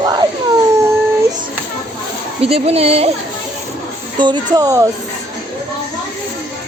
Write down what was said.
Varmış. Bir de bu ne? Doritos.